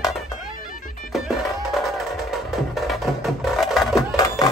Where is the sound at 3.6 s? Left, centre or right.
Centre.